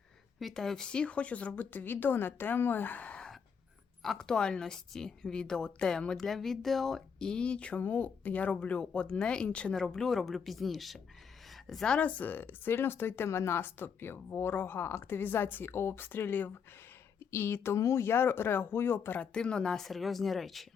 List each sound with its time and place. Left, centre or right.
0.3 s a woman's voice: centre; by 3.2 s left
4.2 s a woman's voice: centre
6.1 s a woman's voice: centre; by 7.8 s left
7.8 s a woman's voice: left
9.7 s speech: centre
11.5 s a sound: centre
11.9 s speech: left
17.2 s speech: left
19.2 s speech: centre